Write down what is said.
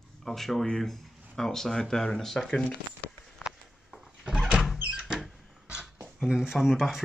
I'll show you outside there in a second. And then the family bathroom.